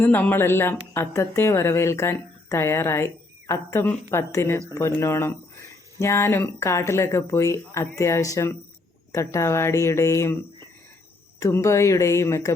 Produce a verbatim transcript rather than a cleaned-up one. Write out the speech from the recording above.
ഇന്ന് നമ്മളെല്ലാം അത്തത്തെ വരവേൽക്കാൻ തയ്യാറായി. അത്തം പത്തിന് പൊന്നോണം. ഞാനും കാട്ടിലൊക്കെ പോയി അത്യാവശ്യം തൊട്ടാവാടിയുടെയും തുമ്പയുടെയും ഒക്കെ.